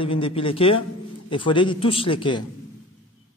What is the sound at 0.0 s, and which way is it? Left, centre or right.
A man's voice, centre.